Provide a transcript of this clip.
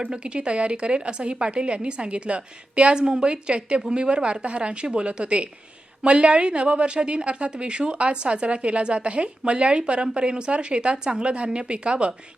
निवडणुकीची तयारी करेल, असंही पाटील यांनी सांगितलं. ते आज मुंबईत चैत्यभूमीवर वार्ताहरांशी बोलत होते. मल्याळी नववर्ष दिन अर्थात विशू आज साजरा केला जात आहे. मल्याळी परंपरेनुसार शेतात चांगलं धान्य पिकावं.